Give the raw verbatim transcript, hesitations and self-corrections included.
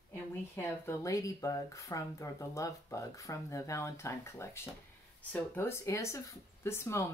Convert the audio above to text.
And we have the ladybug from, or the love bug from the Valentine collection. So those, as of this moment,